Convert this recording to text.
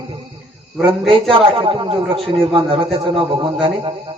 वृंदेच्या राखेतून जो वृक्ष निर्माण झाला त्याचं नाव भगवंताने.